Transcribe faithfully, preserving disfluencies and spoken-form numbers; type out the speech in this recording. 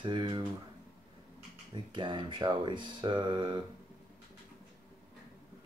To the game, shall we? So.